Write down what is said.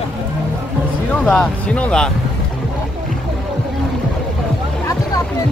Assim não dá, assim não dá.